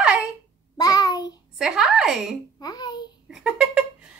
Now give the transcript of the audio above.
Bye. Say hi. Hi.